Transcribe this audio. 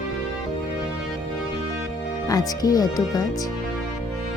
আজকেই এত কাজ।